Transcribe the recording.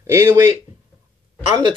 Anyway, I'm the